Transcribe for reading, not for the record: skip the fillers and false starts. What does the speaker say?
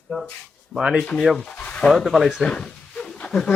মানিক নিয়ে ভয়তে পালাইছে।